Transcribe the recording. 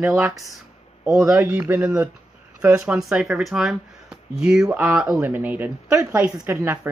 Nilux, although you've been in the first one safe every time, you are eliminated. Third place is good enough for